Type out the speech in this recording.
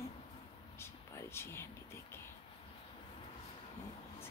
बारिश हैंडी देखें।